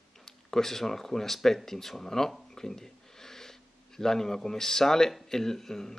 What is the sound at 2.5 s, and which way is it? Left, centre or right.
Gasp, centre.